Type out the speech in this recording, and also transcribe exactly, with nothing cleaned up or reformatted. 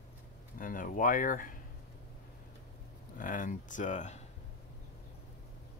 And a wire and uh,